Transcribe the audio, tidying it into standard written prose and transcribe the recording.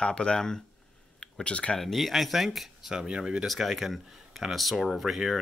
Top of them, which is kind of neat, I think. So, you know, maybe this guy can kind of soar over here.